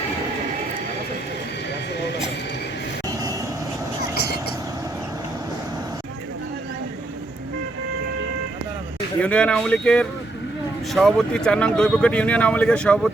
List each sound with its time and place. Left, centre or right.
4.1 s vehicle: left
9.2 s speech: centre